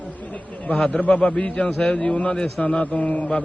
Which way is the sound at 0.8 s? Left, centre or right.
Left.